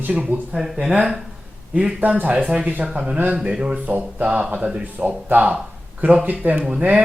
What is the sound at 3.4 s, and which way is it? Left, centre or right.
Speech, right.